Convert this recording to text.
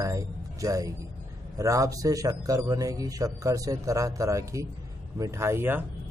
जाएगी। राब से शक्कर बनेगी, शक्कर से तरह तरह की मिठाइयाँ।